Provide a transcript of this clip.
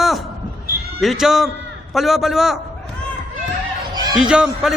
1점. 빨리 와, 빨리 와. 2점 빨리.